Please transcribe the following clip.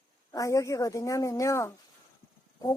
아, 여기가 어디냐면요.